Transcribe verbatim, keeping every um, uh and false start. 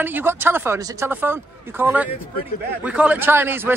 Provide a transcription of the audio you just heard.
You've got telephone, is it telephone? You call it? It's pretty bad. We call it Chinese.